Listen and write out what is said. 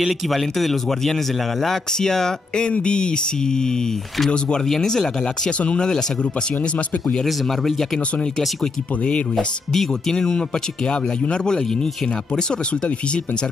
El equivalente de los Guardianes de la Galaxia en DC. Los Guardianes de la Galaxia son una de las agrupaciones más peculiares de Marvel, ya que no son el clásico equipo de héroes. Digo, tienen un mapache que habla y un árbol alienígena, por eso resulta difícil pensar